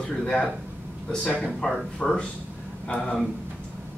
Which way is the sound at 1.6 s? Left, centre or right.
Centre.